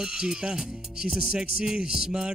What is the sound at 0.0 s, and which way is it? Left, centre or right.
Speech, right.